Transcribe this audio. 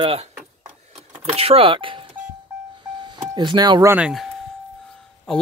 The truck is now running a